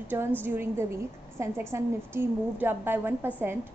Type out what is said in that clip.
Returns during the week. Sensex and Nifty moved up by 1%.